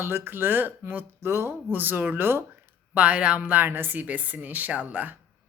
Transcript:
Sağlıklı, mutlu, huzurlu bayramlar nasip etsin inşallah.